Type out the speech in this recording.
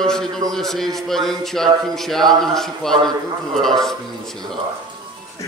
Și Dumnezeiești Părinți Ioachim și Ana și cu ale tuturor Sfinților.